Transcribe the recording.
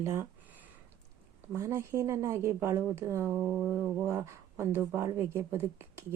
ಮಾನಹೀನನಾಗಿ ಬಾಳುವ ಒಂದು ಬಾಳ್ವೆಗೆ, ಬದುಕಿಗೆ.